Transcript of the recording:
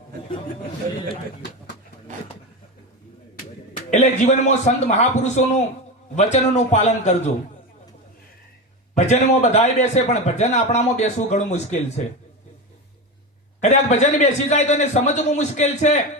એટલે જીવનમાં સંત મહાપુરુષોનું વચનનું પાલન કરજો. ભજનમાં બધાય બેસે, પણ ભજન આપણામાં બેસવું ઘણું મુશ્કેલ છે. કદાચ ભજન બેસી જાય તો એને સમજવું મુશ્કેલ છે.